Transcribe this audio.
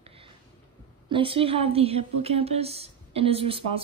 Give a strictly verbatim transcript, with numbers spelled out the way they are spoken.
Next we have the hippocampus and is responsible.